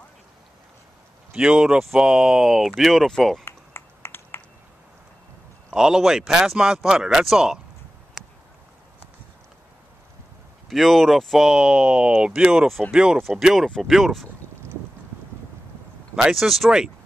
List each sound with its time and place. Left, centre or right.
1.3 s speech: centre
3.4 s a sound: left
5.7 s speech: centre
8.2 s a sound: centre
10.7 s speech: centre
16.2 s speech: centre